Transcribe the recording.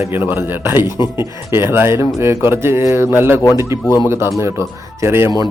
എന്നൊക്കെയാണ് പറഞ്ഞത് ചേട്ടായി. ഏതായാലും കുറച്ച് നല്ല ക്വാണ്ടിറ്റി പൂ നമുക്ക് തന്നു കേട്ടോ, ചെറിയ എമൗണ്ട്.